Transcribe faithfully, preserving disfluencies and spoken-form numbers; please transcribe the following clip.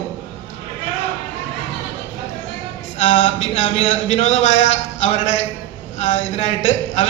ആ, വി- ആ, വി- വിനോദമായ അവരുടെ ആ, ഇതിനായിട്ട് അവർ.